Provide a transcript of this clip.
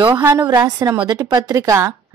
యోహాను వ్రాసిన మొదటి పత్రిక.